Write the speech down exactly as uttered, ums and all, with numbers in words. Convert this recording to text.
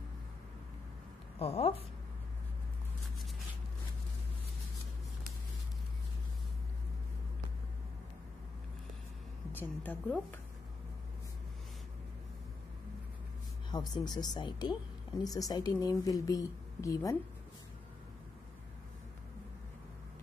Of Janta Group Housing Society. Any society name will be given.